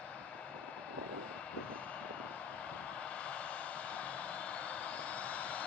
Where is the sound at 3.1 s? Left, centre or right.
Left.